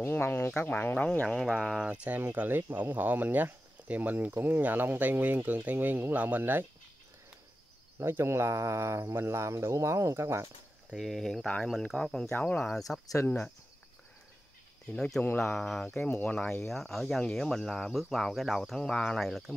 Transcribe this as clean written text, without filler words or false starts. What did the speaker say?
Cũng mong các bạn đón nhận và xem clip mà ủng hộ mình nhé. Thì mình cũng nhà nông Tây Nguyên, Cường Tây Nguyên cũng là mình đấy. Nói chung là mình làm đủ món luôn các bạn. Thì hiện tại mình có con cháu là sắp sinh rồi. Thì nói chung là cái mùa này á, ở Gia Nghĩa mình là bước vào cái đầu tháng 3 này là cái.